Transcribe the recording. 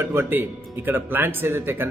అటువంటి ఇక్కడ ప్లాంట్స్ ఏదైతే